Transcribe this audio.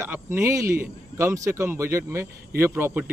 अपने ही लिए कम से कम बजट में ये प्रॉपर्टी।